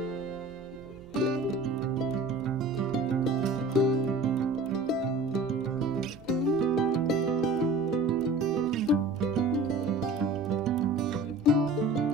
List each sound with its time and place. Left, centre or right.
1.2 s music: centre
3.3 s music: centre